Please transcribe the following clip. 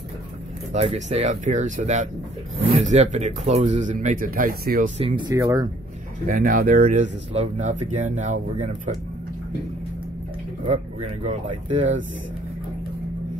Like I say up here, so that when you zip it, it closes and makes a tight seal, seam sealer. And now there it is, it's loading up again. Now we're gonna put, oh, we're gonna go like this.